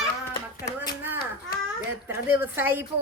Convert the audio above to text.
മക്കള് വന്നാ എത്ര ദിവസായി.